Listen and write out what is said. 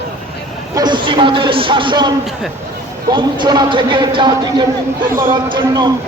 পশ্চিমাদের শাসন বঞ্চনা থেকে জাতিকে মুক্ত করার জন্য।